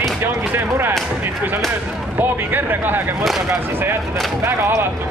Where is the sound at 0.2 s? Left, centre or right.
Right.